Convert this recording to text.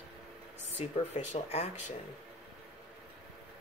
Superficial action.